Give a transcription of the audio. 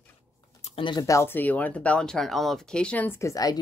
And there's a bell too. You want the bell and turn on all notifications because I do